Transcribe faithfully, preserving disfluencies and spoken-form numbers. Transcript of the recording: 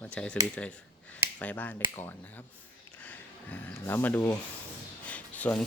ก็ใช้สวิตช์ไฟ ไฟบ้านไปก่อนนะครับ แล้วมาดู ส่วน